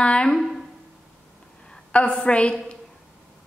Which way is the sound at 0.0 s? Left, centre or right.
Left.